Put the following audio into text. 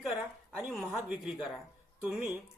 करा आणि महाग विक्री करा. तुम्ही.